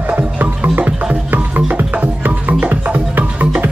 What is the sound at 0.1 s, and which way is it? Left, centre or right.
Music, right.